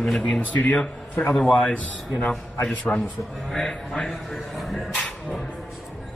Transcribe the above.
Going to be in the studio, but otherwise, I just run with it.